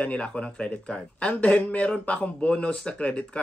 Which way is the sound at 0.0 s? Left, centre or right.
Left.